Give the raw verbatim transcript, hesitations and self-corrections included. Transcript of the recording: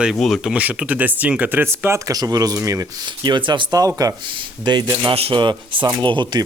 Цей вулик, тому що тут іде стінка тридцять п'ять, щоб ви розуміли. І оця вставка, де йде наш е, сам логотип.